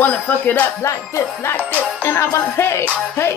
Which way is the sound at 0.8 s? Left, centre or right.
Left.